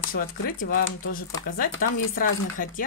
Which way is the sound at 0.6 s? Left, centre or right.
Left.